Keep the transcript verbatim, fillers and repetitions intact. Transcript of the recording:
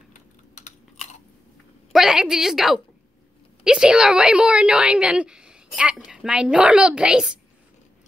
Where the heck did you just go? These people are way more annoying than at my normal place.